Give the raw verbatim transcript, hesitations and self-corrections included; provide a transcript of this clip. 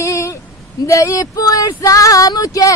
De ipur samuke.